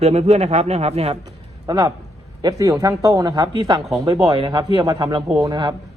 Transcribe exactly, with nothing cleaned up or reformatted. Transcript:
ตือนเพื่อนๆนะครับนะครับเนี่ยครับสำหรับ FC ของช่างโต้งนะครับ ที่สั่งของบ่อยๆนะครับ ที่เอามาทำลำโพงนะครับ